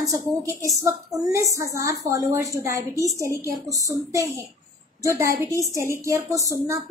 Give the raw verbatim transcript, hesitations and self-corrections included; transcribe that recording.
सकूं कि इस वक्त उन्नीस हजार फॉलोअर्स जो डायबिटीज टेलीकेयर को सुनते हैं, जो डायबिटीज टेलीकेयर को सुनना।